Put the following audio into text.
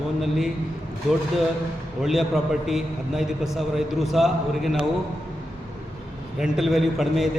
ಝೋನ್ನಲ್ಲಿ ದೊಡ್ಡ ಒಳ್ಳೆಯ ಪ್ರಾಪರ್ಟಿ 15-20 ಸಾವಿರ ಇದ್ದರೂ ಸಹ ಅವರಿಗೆ ನಾವು ರೆಂಟಲ್ ವ್ಯಾಲ್ಯೂ ಕಡಿಮೆ ಇದೆ.